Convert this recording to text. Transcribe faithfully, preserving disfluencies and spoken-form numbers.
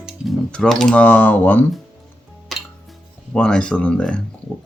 음, 드라구나 원 그거 하나 있었는데.